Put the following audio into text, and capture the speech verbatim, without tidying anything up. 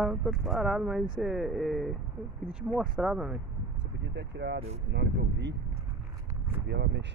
Preparado, mas é, é, eu queria te mostrar também. Você podia ter tirado, eu, na hora que eu vi, eu vi ela mexendo.